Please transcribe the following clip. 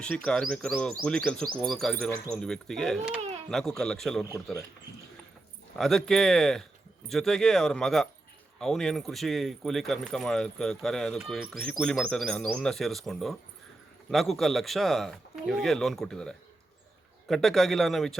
ಕೃಷಿ ಕಾರ್ಮಿಕರು ಕೂಲಿ ಕೆಲಸಕ್ಕೆ ಹೋಗೋಕ್ಕಾಗದಿರುವಂಥ ಒಂದು ವ್ಯಕ್ತಿಗೆ 4.25 ಲಕ್ಷ ಲೋನ್ ಕೊಡ್ತಾರೆ. ಅದಕ್ಕೆ ಜೊತೆಗೆ ಅವ್ರ ಮಗ, ಅವನು ಏನು ಕೃಷಿ ಕೂಲಿ ಕಾರ್ಮಿಕ ಕಾರ್ಯ, ಅದು ಕೃಷಿ ಕೂಲಿ ಮಾಡ್ತಾ ಇದ್ದಾನೆ, ಅವನ್ನ ಸೇರಿಸ್ಕೊಂಡು 4.25 ಲಕ್ಷ ಇವರಿಗೆ ಲೋನ್ ಕೊಟ್ಟಿದ್ದಾರೆ. ಕಟ್ಟಕ್ಕಾಗಿಲ್ಲ ಅನ್ನೋ ವಿಚಾರ.